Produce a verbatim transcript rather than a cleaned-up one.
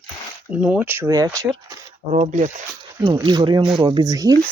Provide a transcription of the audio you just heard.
Ноч, вечір роблять, ну, Ігор йому робить з гільз.